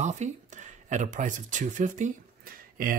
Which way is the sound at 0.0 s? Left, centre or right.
Right.